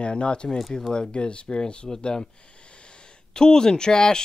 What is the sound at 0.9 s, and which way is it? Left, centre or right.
Speech, left.